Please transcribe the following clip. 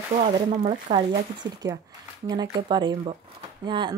അപ്പോൾ അവരെ നമ്മൾ കളിയാക്കി ചിരിക്കുക ഇങ്ങനെയൊക്കെ പറയുമ്പോൾ. ഞാൻ.